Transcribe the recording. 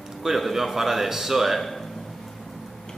Quello che dobbiamo fare adesso è